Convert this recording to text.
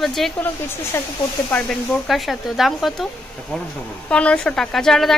যে কোনো কিছুর সাথে পরতে পারবেন, বোরকার সাথেও। দাম কত? 1500 টাকা। যারা।